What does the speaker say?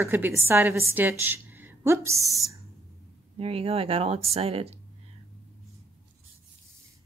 It could be the side of a stitch. Whoops. There you go. I got all excited.